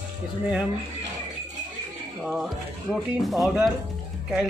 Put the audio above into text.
इसमें हम protein powder,